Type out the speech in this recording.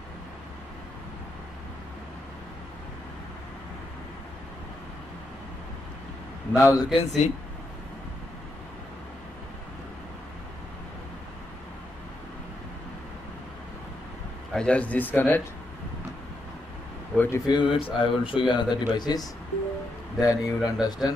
Now you can see I just disconnect. Wait a few minutes, I will show you another devices, then you will understand.